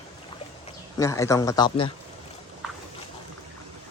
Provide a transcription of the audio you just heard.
เนี่ยไอ้ตรงกระต๊อบเนี่ย